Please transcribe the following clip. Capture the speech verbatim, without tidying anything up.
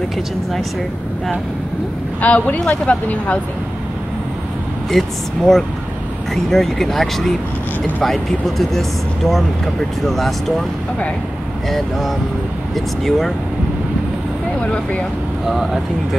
The kitchen's nicer. Yeah. Uh, what do you like about the new housing? It's more cleaner. You can actually invite people to this dorm compared to the last dorm. Okay. And um, it's newer. Okay, what about for you? Uh, I think the